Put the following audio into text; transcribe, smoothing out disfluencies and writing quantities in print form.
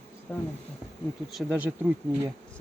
Станемо. Ну, тут ще навіть трутні є.